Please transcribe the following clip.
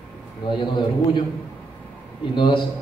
Nos lleno de orgullo y nos